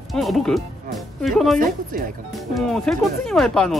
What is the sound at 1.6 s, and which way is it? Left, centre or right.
Speech, right.